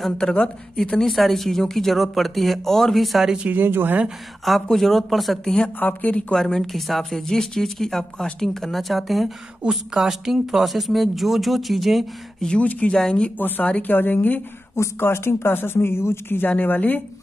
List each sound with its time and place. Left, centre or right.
0.2 s speech: left
1.0 s speech: centre
3.4 s speech: right
4.5 s speech: centre
5.4 s a woman's voice: centre
5.8 s a woman's voice: left
6.3 s a woman's voice: centre
12.5 s speech: left
13.4 s a woman's voice: left
13.7 s speech: left
13.9 s a woman's voice: left
14.8 s speech: left
16.4 s a woman's voice: left